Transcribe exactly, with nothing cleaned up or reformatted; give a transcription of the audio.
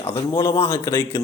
அதன் மூலமாக கிடைக்கின்ற.